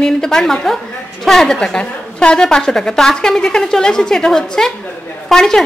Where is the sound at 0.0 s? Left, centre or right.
Centre.